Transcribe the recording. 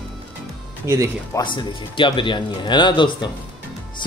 ये देखिए, पास से देखिए क्या बिरयानी है, है ना दोस्तों।